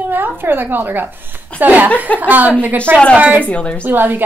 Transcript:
after the Calder Cup. So yeah, the Good Friends Shout out to the Fielders. We love you guys.